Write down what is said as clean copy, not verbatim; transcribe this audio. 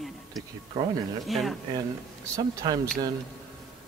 In it. To keep growing in it. Yeah. And sometimes then